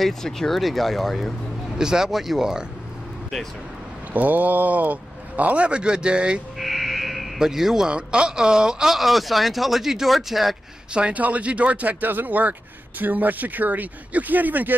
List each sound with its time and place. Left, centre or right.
0.0 s speech: centre
1.8 s speech: centre
4.1 s speech: right
6.6 s speech: centre
10.9 s speech: centre